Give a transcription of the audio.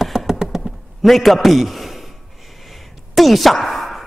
那个比地上。